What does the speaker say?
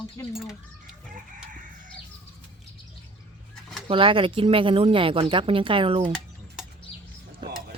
กินอยู่ พอร้ายก็ได้กินแมงขนุนใหญ่ก่อนกักมันยังไข่เนาะลุง